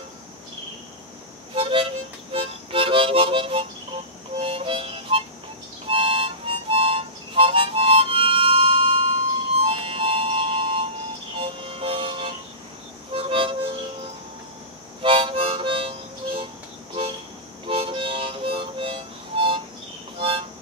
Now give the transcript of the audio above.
(no speech)